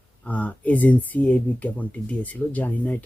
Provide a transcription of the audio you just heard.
Agency এই বিজ্ঞাপনটি দিয়েছিল, জানি না।